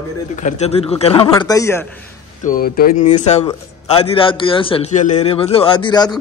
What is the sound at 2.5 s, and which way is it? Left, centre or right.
A man's voice, left.